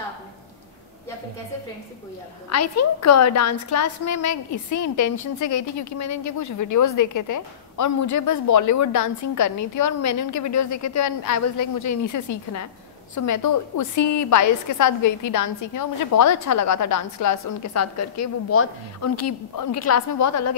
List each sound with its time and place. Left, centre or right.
2.5 s a woman's voice: left